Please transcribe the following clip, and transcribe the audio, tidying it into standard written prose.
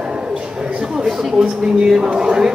Ako, ipopost din niyo yun.